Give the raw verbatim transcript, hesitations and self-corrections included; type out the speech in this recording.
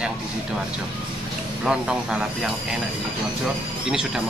Yang di Sidoarjo. Lontong balap yang enak di Sidoarjo ini sudah.